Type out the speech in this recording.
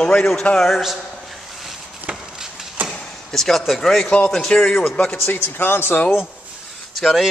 Radial tires. It's got the gray cloth interior with bucket seats and console. It's got